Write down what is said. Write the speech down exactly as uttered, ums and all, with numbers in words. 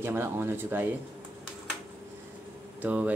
हमारा ऑन हो चुका है ये। तो।